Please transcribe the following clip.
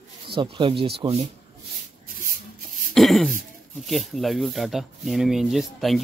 Subscribe చేసుకోండి. Okay, love you, Tata. నేను మీ NGS. Thank you.